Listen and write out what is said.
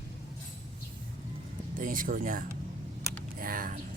Ito yung screw niya. Yan.